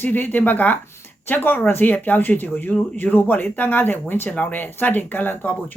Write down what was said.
City အသင်းဘက်ကဂျက်ကော့ရန်စီရဲ့ပြောင်းရွှေ့ကြေးကိုယူရိုပေါ့လေတန်50ဝန်းကျင်လောက်နဲ့စတင်ကမ်းလှမ်းသွားဖို့။